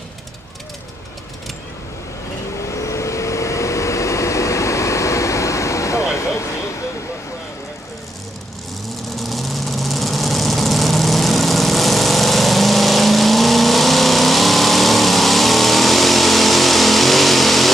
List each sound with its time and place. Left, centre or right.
2.6 s vehicle: left
9.1 s vehicle: centre